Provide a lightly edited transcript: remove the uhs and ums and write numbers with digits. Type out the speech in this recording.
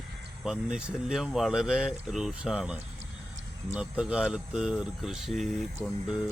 പന്നിശല്യം വളരെ രൂക്ഷമാണ്. ഇന്നത്തെ കാലത്ത് ഒരു കൃഷി കൊണ്ട്